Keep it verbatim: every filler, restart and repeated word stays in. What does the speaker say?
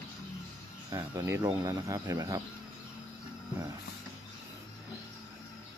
อ่าตัวนี้ลงแล้วนะครับ เห็นไหมครับ อ่า